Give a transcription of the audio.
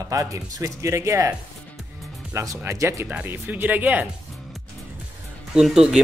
Game Switch Juragan. Langsung aja kita review Juragan. Untuk game